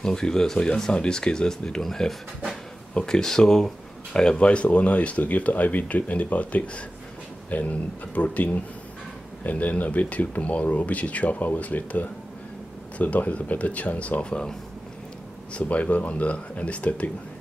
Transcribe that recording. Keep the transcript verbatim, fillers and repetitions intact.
No fever. So yeah, some of these cases they don't have. Okay, so I advise the owner is to give the I V drip antibiotics and the protein, and then uh, wait till tomorrow, which is twelve hours later. So the dog has a better chance of, um, survival on the anesthetic.